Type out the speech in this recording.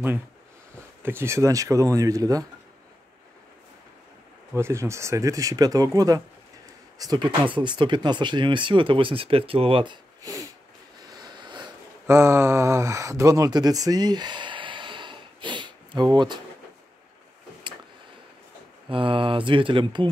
Мы таких седанчиков давно не видели, да? В отличном состоянии. 2005 года, 115 лошадиных сил, это 85 киловатт. 2.0 TDCi. Вот. С двигателем Puma.